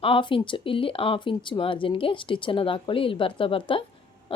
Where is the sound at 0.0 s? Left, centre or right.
Left.